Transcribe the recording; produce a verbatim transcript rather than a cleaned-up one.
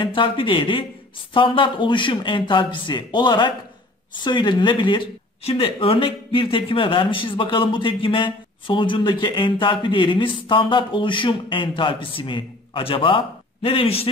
Entalpi değeri standart oluşum entalpisi olarak söylenilebilir. Şimdi örnek bir tepkime vermişiz. Bakalım bu tepkime sonucundaki entalpi değerimiz standart oluşum entalpisi mi acaba? Ne demiştik?